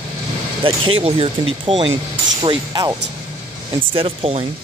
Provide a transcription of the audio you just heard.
That cable here can be pulling straight out instead of pulling